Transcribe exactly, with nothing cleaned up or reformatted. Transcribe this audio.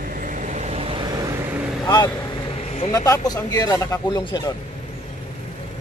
At nung natapos ang giyera, nakakulong siya doon.